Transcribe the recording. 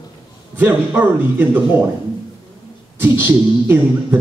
Very early in the morning, teaching in the